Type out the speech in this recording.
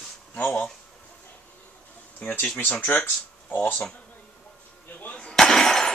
Oh well. You gonna teach me some tricks? Awesome.